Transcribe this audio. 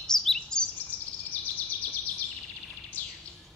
(no speech)